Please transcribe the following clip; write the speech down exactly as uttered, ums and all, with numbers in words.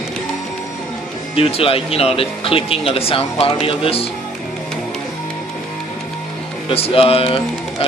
Due to like, you know, the clicking of the sound quality of this. Because uh,